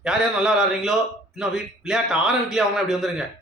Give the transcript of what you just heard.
யார் யார் நல்லா விளாட்றீங்களோ, இன்னும் விளையாட்டு ஆரம்பிக்கலையே அவங்களாம் இப்படி வந்துருங்க.